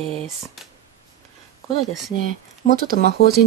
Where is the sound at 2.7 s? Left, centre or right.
Right.